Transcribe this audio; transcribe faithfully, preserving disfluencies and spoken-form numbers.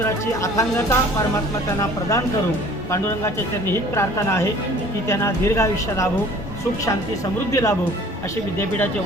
ची अथांगता परमात्मा त्यांना प्रदान करू. पांडुरंगाच्या चरणी हीच प्रार्थना आहे की त्यांना दीर्घ आयुष्य लाभो, सुख, शांती, समृद्धी लाभो अशी विद्यापीठाचे.